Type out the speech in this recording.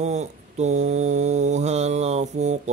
يؤتوها.